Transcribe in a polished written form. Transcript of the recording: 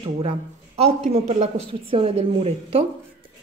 Ottimo per la costruzione del muretto.